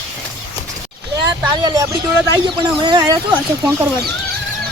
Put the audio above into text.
લે, તારી આ લેબડી જોડે તો આવી ગયો, પણ હવે આયા શું હશે? ફોન કરવા દે.